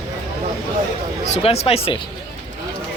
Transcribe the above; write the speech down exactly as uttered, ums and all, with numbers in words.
সুগান স্পাইসের।